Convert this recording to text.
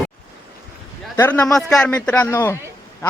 तर नमस्कार मित्रांनो.